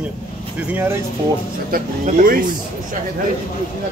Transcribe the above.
Cizinha era esporte. Santa Cruz. Santa Cruz.